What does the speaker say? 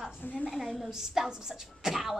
From him, and I know spells of such power.